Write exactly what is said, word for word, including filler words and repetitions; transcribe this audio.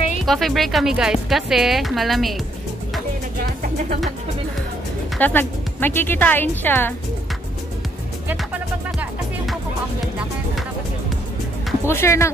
Coffee break kami guys kasi malamig. Kasi nag-aantay na naman kami. Tapos nag makikitain siya. Ganito pala pag maga, kasi yung kuko ko ang ganda, kaya dapat yun. Pusher ng